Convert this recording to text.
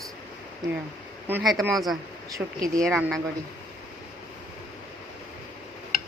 উন হাইতে মজা, শুটকি দিয়ে রান্না গরি।